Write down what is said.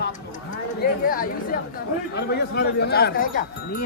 ये आयुष है आपका। अरे भैया सारे देना यार। है क्या?